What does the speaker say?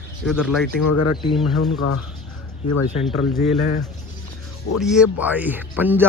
इधर लाइटिंग वगैरह टीम है उनका। ये भाई सेंट्रल जेल है। और ये भाई पंजाब।